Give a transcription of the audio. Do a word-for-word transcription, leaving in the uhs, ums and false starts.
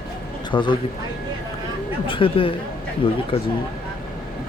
좌석이 최대 여기까지.